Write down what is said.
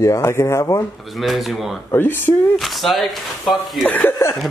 Yeah, I can have one? Have as many as you want. Are you serious? Psych, fuck you.